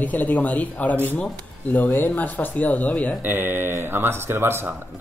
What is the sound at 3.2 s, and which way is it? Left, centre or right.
Speech, right.